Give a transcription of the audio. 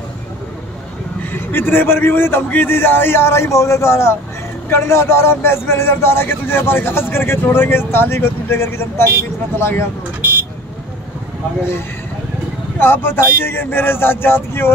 इतने पर भी मुझे धमकी दी जा रही आ रही महोदय द्वारा, करना द्वारा, मेस मैनेजर द्वारा कि तुझे बर्खास्त करके छोड़ेंगे इस थाली को तू लेकर के जनता के बीच में चला गया तो। आप बताइए कि मेरे साथ जात की।